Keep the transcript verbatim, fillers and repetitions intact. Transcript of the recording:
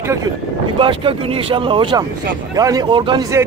Gün. Bir başka gün inşallah hocam. İnşallah. Yani organize.